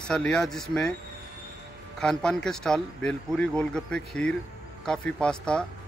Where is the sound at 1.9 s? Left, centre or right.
Centre.